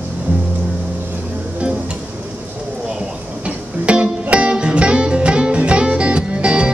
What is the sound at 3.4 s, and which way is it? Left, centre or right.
Music, right.